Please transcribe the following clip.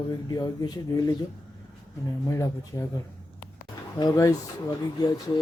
Video આવી ગયો છે, જોઈ લેજો અને મળ્યા પછી આગળ. હવે ગાઈસ, વાગી ગયા છે.